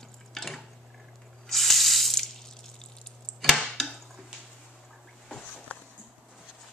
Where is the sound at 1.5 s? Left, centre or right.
Centre.